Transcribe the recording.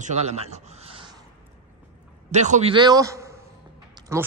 A la mano. Dejo video. No.